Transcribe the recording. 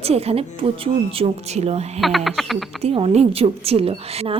এখানে প্রচুর জোঁক ছিল, হ্যাঁ সত্যি অনেক জোঁক ছিল। না।